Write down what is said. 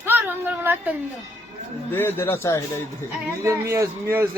দে যেটা চাই সেটাই দে। মিয়াস।